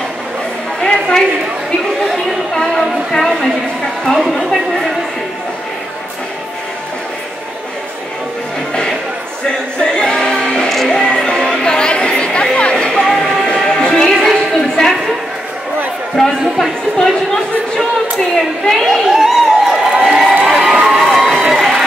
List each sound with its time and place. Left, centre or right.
0.8 s a sound: centre
2.5 s a woman's voice: centre
4.5 s a woman's voice: centre
9.8 s music: centre
11.6 s a sound: left
13.0 s music: centre
13.6 s music: centre
14.0 s a sound: centre
16.2 s a woman's voice: centre
18.9 s crowd: centre